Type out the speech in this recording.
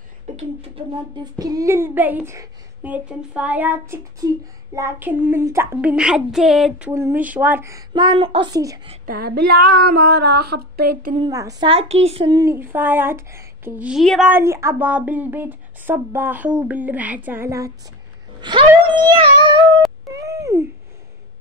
كنت بنظف كل البيت ميت نفايات كتير، لكن من تعبي انهديت والمشوار ما قصير. باب العمارة حطيت المساكيس النفايات، كل جيراني عباب البيت صباحوا بالبهدلات. حوني.